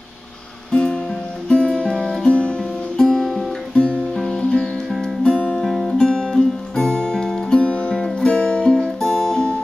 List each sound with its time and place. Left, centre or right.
0.7 s music: centre
3.7 s music: left
4.1 s music: centre
5.6 s music: centre
8.7 s music: centre